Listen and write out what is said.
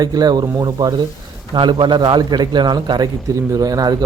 கிடைக்கல, ஒரு 3 பாடு 4 பாடில் இறால் கிடைக்கலனாலும் கரைக்கு திரும்பிடுவோம். ஏன்னா அதுக்கு.